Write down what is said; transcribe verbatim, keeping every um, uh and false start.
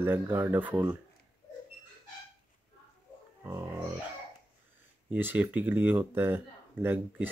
Leg guard है full, और ये सेफ्टी के लिए होता है, लेग की।